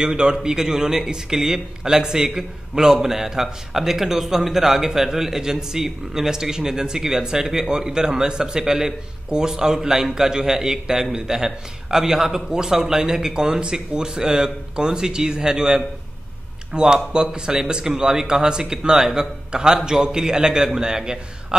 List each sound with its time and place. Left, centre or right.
0.0 s a man's voice: right